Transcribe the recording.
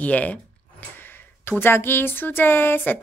도자기 수제 세트.